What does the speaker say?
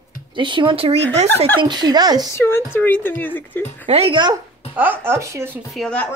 Does she want to read this? I think she does. She wants to read the music too. There you go. Oh, she doesn't feel that